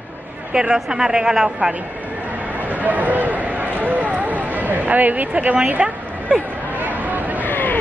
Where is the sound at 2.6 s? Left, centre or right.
Right.